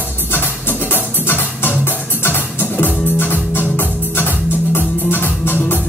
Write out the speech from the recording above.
(no speech)